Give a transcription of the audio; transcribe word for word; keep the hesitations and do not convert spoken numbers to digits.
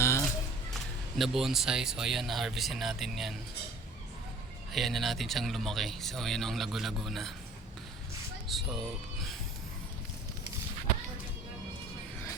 Na bonsai. So ayan, na-harvestin natin yan. Ayan na natin siyang lumaki. So ayan ang lago-lago na. So.